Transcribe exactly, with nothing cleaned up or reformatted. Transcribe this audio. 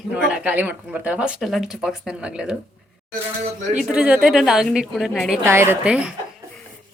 ನೋಡೋಣ, ಖಾಲಿ ಮಾಡ್ಕೊಂಡು ಬರ್ತಾಳೆ. First lunch box ನನ್ನ ಮಗಳದು. ಇದ್ರ ಜೊತೆ ನನ್ನ ಅಂಗಡಿ ಕೂಡ ನಡೀತಾ ಇರುತ್ತೆ.